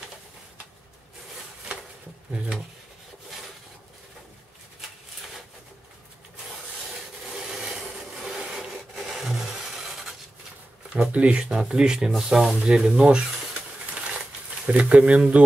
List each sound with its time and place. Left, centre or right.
8.2 s rub: centre
11.1 s speech: right
11.4 s speech: centre
12.6 s speech: centre
14.7 s speech: right